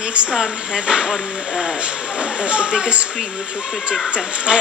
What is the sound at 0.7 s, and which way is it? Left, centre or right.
Speech, right.